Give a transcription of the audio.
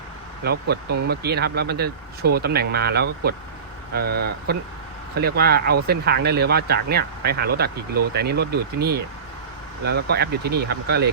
เรากดตรงเมื่อกี้นะครับ แล้วมันจะโชว์ตำแหน่งมาแล้วก็กด ค้นเขาเรียกว่าเอาเส้นทางได้เลยว่าจากเนี่ยไปหารถอะกี่กิโล แต่นี่รถอยู่ที่นี่ แล้วก็แอปอยู่ที่นี่ครับมันก็เลย